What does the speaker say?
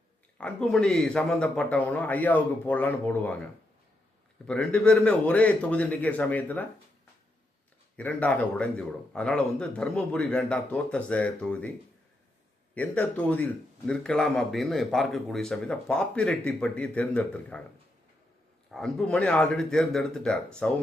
அன்புமணி சம்மந்தப்பட்டவங்களும் ஐயாவுக்கு போடலான்னு போடுவாங்க. இப்போ ரெண்டு பேருமே ஒரே தொகுதியில் நிற்கிற சமயத்தில் இரண்டாக உடைந்து விடும். அதனால் வந்து தருமபுரி வேண்டாம், தோத்த தொகுதி, எந்த தொகுதியில் நிற்கலாம் அப்படின்னு பார்க்கக்கூடிய சமயத்தில் பாப்பிரெட்டிப்பட்டியை தேர்ந்தெடுத்திருக்காங்க. அன்புமணி ஆல்ரெடி தேர்ந்தெடுத்துட்டார்.